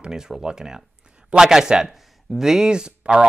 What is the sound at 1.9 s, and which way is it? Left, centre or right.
Speech, centre.